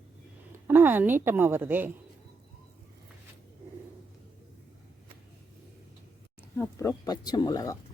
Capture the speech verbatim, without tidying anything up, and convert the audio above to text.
ஆனால் நீட்டமாக வருதே. அப்புறம் பச்சை மிளகா.